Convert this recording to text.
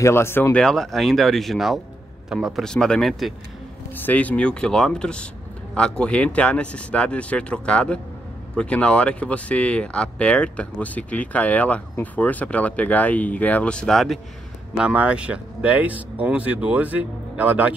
A relação dela ainda é original, tá aproximadamente 6.000 quilômetros. A corrente há necessidade de ser trocada, porque na hora que você aperta, você clica ela com força para ela pegar e ganhar velocidade. Na marcha 10, 11 e 12, ela dá